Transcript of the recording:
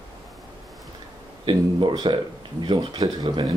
In what respect? You don't want a political opinion.